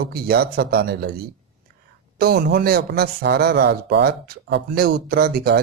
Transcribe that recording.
की याद सताने लगी तो उन्होंने अपना सारा राजपाट अपने उत्तराधिकारी।